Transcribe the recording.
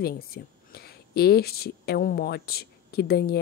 Este é um mote que Daniel.